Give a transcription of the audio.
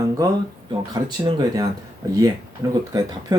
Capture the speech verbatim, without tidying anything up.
거, 어, 가르치는 거에 대한 이해 이런 것까지 다 표현.